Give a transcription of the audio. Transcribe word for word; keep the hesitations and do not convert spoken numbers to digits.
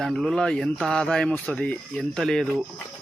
దాంట్లో ఎంత ఆదాయం వస్తుంది, ఎంత లేదు.